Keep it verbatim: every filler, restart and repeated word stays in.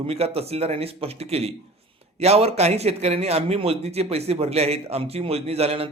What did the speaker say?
भूमिका तहसीलदार यांनी स्पष्ट केली. यावर काही शेतकऱ्यांनी आम्ही मोजणीचे पैसे भरले आहेत, आमची मोजणी झाल्यानंतर.